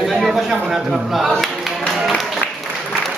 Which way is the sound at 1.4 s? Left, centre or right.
Centre.